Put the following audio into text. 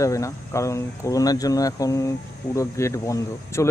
যাবে না, কারণ করোনার জন্য এখন পুরো গেট বন্ধ। চলে।